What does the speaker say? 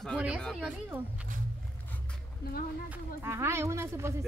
Por eso yo digo. Nomás una suposición. Ajá, es una suposición.